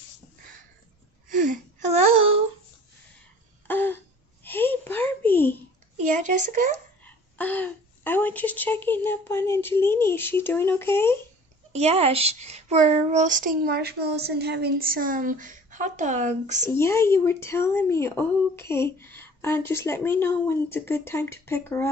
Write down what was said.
Hello? Hey, Barbie. Yeah, Jessica? I was just checking up on Angelini. Is she doing okay? Yeah, we're roasting marshmallows and having some hot dogs. Yeah, you were telling me. Oh, okay. Just let me know when it's a good time to pick her up.